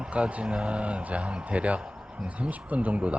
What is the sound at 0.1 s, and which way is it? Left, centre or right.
A man's voice, right.